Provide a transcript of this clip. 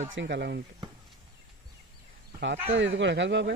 వచ్చి ఇంకా అలా ఉంటుంది. కాస్తుంది ఇది కూడా కదా బాబాయ్.